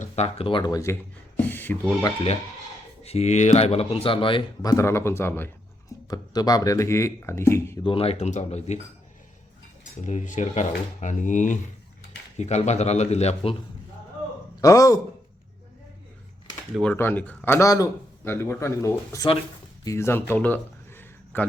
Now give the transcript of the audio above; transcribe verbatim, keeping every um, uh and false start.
ताकद वाढवायची. ही दोन बाटल्या, ही रायबाला पण चालू आहे, भद्राला पण चालू आहे. फक्त बाबऱ्याला ही आणि ही ही दोन आयटम चालू आहे. ते शेअर करावं. आणि ही काल बाजाराला दिले आपण. हो, लिव्हर टॉनिक आलो आलो, liver tonic no, sorry. ही जाणतावलं काल.